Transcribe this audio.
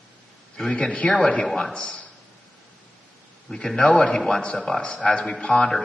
So we can hear what he wants. We can know what he wants of us as we ponder